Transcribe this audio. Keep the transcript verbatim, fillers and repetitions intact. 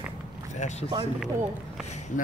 Climb the Fascists in the pole.